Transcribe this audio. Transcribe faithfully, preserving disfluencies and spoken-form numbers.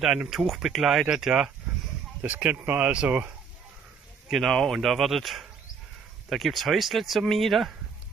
Mit einem Tuch bekleidet, ja. Das kennt man also. Genau, und da wird, da gibt's Häusle zum Mieten.